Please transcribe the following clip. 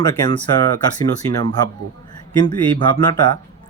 আমরা ক্যান্সার কার্সিনোসিনাম ভাববো, কিন্তু এই ভাবনাটা